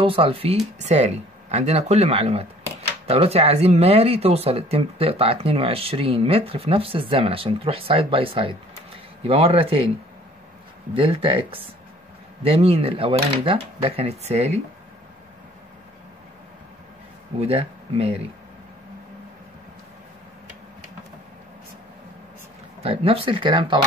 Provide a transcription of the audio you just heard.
توصل فيه سالي، عندنا كل معلوماتها. طب دلوقتي عايزين ماري توصل تقطع 22 متر في نفس الزمن عشان تروح side by side. يبقى مرة تاني delta x، ده مين الأولاني؟ ده كانت سالي وده ماري. طيب نفس الكلام طبعا.